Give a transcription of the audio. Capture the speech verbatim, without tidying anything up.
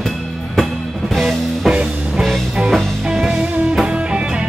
(no speech)